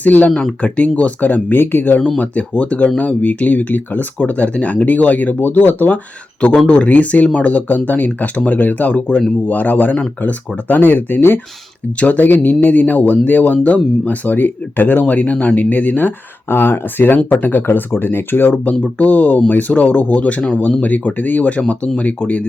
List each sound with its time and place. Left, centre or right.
0.0 s speech: left
2.0 s speech: left
6.7 s speech: left
18.5 s speech: left
20.2 s speech: left